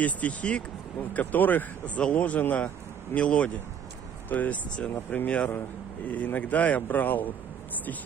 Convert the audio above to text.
Стихи, в которых заложена мелодия. То есть, например, иногда я брал стихи.